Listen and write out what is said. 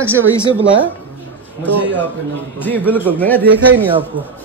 से वहीं से बुलाया तो जी बिल्कुल, मैंने देखा ही नहीं आपको।